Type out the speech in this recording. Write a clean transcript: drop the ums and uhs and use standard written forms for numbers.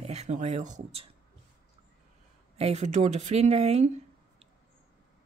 Echt nog heel goed. Even door de vlinder heen.